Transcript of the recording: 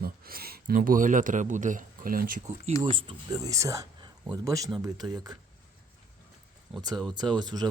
Ну, бугеля треба буде колянчику. І ось тут дивися. Ось бач, набито як. Оце ось вже.